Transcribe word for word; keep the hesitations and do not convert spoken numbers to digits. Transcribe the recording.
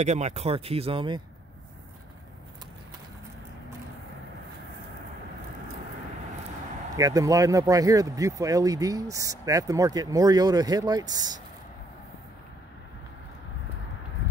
I got my car keys on me. Got them lighting up right here, the beautiful L E Ds, the aftermarket Morioto headlights.